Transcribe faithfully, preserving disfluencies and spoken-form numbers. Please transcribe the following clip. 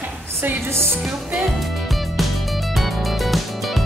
So you just scoop it.